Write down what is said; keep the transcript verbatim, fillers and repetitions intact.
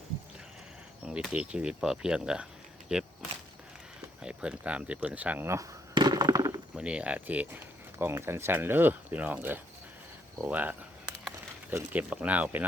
วิถีชีวิตพอเพียงก็เก็บ ให้เพิ่นตามที่เพิ่นสั่งเนาะ มื้อนี้อาจจะกล้องสั้นๆเด้อพี่น้องเอ้ย เพราะว่า เพิ่งเก็บบักนาวไปนะ